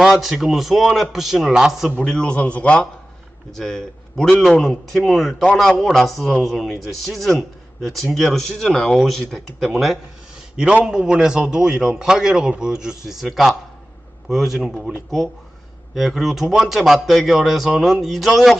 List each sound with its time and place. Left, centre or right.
0.0 s speech: centre
2.0 s a man's voice: centre
3.5 s a man's voice: centre
16.0 s speech: centre